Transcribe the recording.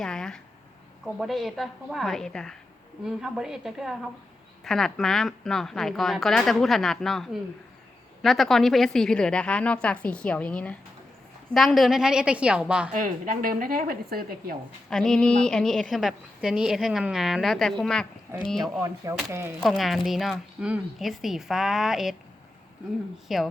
ยายอะ ก็บ่ได้เอ็ดอะเพราะว่า บ่ได้เอ็ดอะ เฮาบ่ได้เอ็ดจักเทื่อเฮา ถนัดม้าเนาะหลายก่อน ถนัด ก็แล้วแต่ผู้ถนัดเนาะ อืม แล้วแต่ก่อนนี้เพิ่นเอ็ดสีผีเหลือนะคะ นอกจากสีเขียวอย่างนี้นะดั้งเดิมแท้ๆนี่เอ็ดแต่เขียวบ่ เออดังเดิมแท้ๆเพิ่นสิซื้อแต่เขียว อันนี้นี่อันนี้เอ็ดเธอแบบเจนี่เอ็ดเธองามๆแล้วแต่ผู้มัก เออเขียวอ่อนเขียวแก่ ก็งามดีเนาะ อืม เอ็ดสีฟ้าเอ็ด อืม เขียว